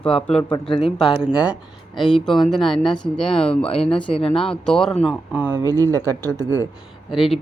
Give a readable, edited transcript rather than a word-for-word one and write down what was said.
இப்போ அப்லோட் பண்ணுறதையும் பாருங்கள். இப்போ வந்து நான் என்ன செஞ்சேன், என்ன செய்கிறேன்னா, தோரணம் வெளியில் கட்டுறதுக்கு ரெடி.